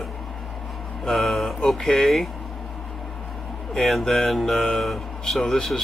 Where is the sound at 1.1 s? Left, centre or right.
Centre.